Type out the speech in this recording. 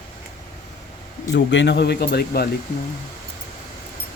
Dugay na ko kabalik-balik mo.